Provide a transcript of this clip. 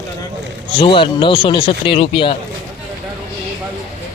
જુવાર 936 રૂપિયા.